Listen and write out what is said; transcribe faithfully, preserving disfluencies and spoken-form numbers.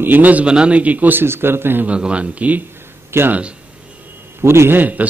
Image बनाने की कोशिश करते हैं भगवान की, क्या पूरी है?